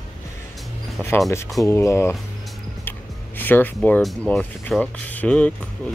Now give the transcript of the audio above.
I found this cool surfboard monster truck. Sick. Look